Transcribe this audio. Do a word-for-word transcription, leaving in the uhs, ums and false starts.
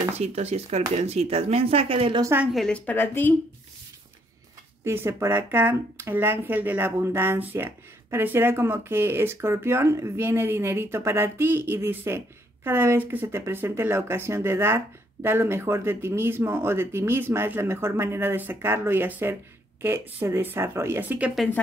Escorpioncitos y escorpioncitas. Mensaje de los ángeles para ti. Dice por acá, el ángel de la abundancia. Pareciera como que, Escorpión, viene dinerito para ti y dice, cada vez que se te presente la ocasión de dar, da lo mejor de ti mismo o de ti misma, es la mejor manera de sacarlo y hacer que se desarrolle. Así que pensamiento.